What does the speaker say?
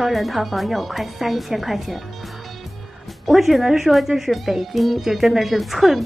双人套房要快3000块钱。我只能说，就是北京就真的是寸。